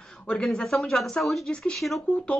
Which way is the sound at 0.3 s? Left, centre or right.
Centre.